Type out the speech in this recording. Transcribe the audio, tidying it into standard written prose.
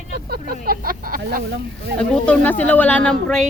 Hala, walang Nagutom na sila, wala nang pray.